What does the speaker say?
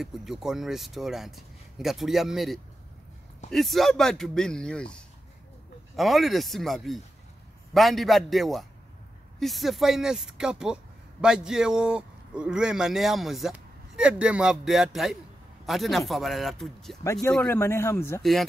Ku Jukon Restaurant nga tulya mmere. It's not bad to be in news. Amawulire si mabi. Bandibaddewa? It's the finest couple. Bajjeewo Rema ne Hamza. Let them have their time. Ate naffe abalala tujja. Bajjewo Rema ne Hamza.